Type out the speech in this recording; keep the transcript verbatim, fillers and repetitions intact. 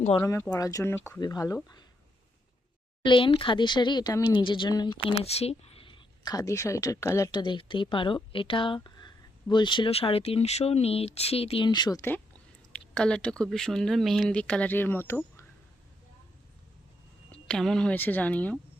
গরমে পরার জন্য খুবই ভালো। প্লেন খাদি শাড়ি, এটা আমি নিজের জন্যই কিনেছি। খাদি শাড়িটার কালারটা দেখতেই পারো। এটা বলছিল সাড়ে তিনশো, নিয়েছি তিনশোতে। কালারটা খুবই সুন্দর, মেহেন্দি কালারের মতো। কেমন হয়েছে জানিও।